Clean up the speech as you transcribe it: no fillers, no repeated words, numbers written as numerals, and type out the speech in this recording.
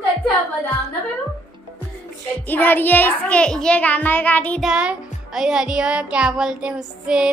कच्चा बादाम ना बेबू। इधर ये इसके ये गाना गाड़ी इधर, और इधर ये क्या बोलते हैं उससे।